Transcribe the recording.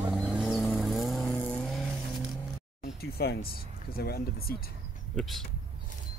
Two phones because they were under the seat. Oops.